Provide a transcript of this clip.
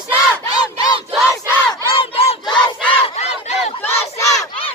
Down, down, Joshna! Down, down, Joshna! Down, down, Joshna!